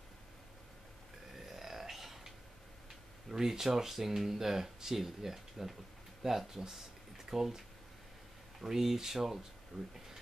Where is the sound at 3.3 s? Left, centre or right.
Centre.